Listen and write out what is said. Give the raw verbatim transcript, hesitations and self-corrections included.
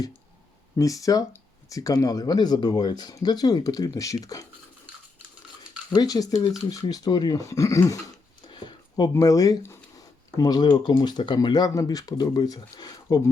Місця, ці канали, вони забиваються. Для цього і потрібна щітка. Вичистили цю всю історію, обмели. Можливо, комусь така малярна більш подобається. Обмели.